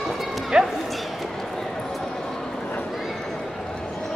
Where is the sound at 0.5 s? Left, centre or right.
Centre.